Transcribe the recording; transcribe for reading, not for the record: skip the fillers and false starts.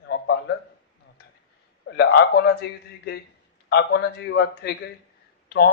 એમાં પાલન ન થાય. એટલે આ કોના જેવી થઈ ગઈ? આ કોના જેવી વાત થઈ ગઈ? ત્રણ.